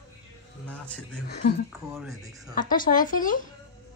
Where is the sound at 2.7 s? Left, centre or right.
Left.